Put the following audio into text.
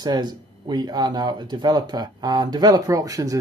Says we are now a developer, and developer options